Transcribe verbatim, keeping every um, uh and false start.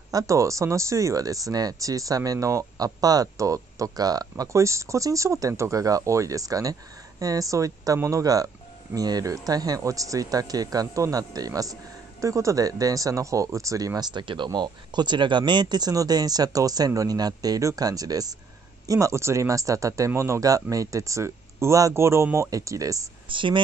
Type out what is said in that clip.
あとその周囲はですね、小さめのアパートとか、まあ、こういう個人商店とかが多いですかね、えー、そういったものが見える大変落ち着いた景観となっています。ということで電車の方移りましたけども、こちらが名鉄の電車と線路になっている感じです。今映りました建物が名鉄上衣駅です。地名